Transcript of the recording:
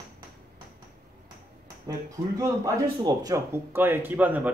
네, 불교는 빠질 수가 없죠. 국가의 기반을.